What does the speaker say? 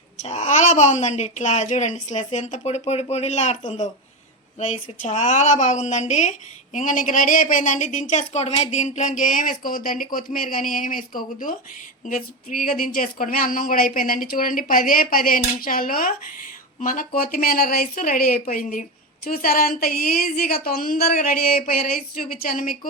చాలా బాగుందండి. ఇట్లా చూడండి అసలు ఎంత పొడి పొడి పొడిలా ఆడుతుందో రైస్, చాలా బాగుందండి. ఇంకా నీకు రెడీ అయిపోయిందండి, దించేసుకోవడమే. దీంట్లో ఇంకేం వేసుకోవద్దండి, కొత్తిమీర కానీ ఏం వేసుకోవద్దు, ఇంకా ఫ్రీగా దించేసుకోవడమే. అన్నం కూడా అయిపోయిందండి. చూడండి 10-15 నిమిషాల్లో మన కొత్తిమీర రైస్ రెడీ అయిపోయింది. చూసారా ఎంత ఈజీగా తొందరగా రెడీ అయిపోయే రైస్ చూపించాను మీకు.